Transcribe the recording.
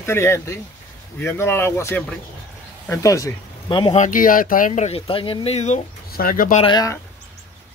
Inteligente, huyéndolo al agua siempre. Entonces, vamos aquí a esta hembra que está en el nido, salga para allá.